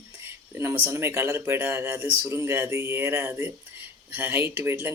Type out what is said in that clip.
நம்ம சொன்னமே கலர் பேடாகாது, சுருங்காது, ஏறாது, ஹைட்டு வெயிட்லாம்.